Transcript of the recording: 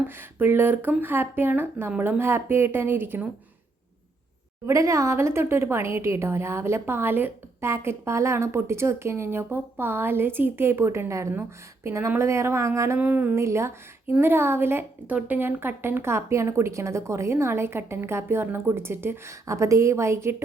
പിള്ളേർക്കും ഹാപ്പിയാണ്, നമ്മളും ഹാപ്പി ആയിട്ട് തന്നെ ഇരിക്കണു. ഇവിടെ രാവിലെ തൊട്ടൊരു പണി കിട്ടി കേട്ടോ. രാവിലെ പാല്, പാക്കറ്റ് പാലാണ് പൊട്ടിച്ച് നോക്കി കഴിഞ്ഞപ്പോൾ പാല് ചീത്തയായി പോയിട്ടുണ്ടായിരുന്നു. പിന്നെ നമ്മൾ വേറെ വാങ്ങാനൊന്നും നിന്നില്ല. ഇന്ന് രാവിലെ തൊട്ട് ഞാൻ കട്ടൻ കാപ്പിയാണ് കുടിക്കണത്. കുറേ നാളായി കട്ടൻ കാപ്പി ഒരെണ്ണം കുടിച്ചിട്ട്. അപ്പോൾ ദേ വൈകിട്ട്.